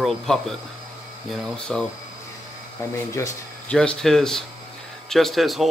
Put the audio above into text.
Puppet, you know. So I mean, just his whole.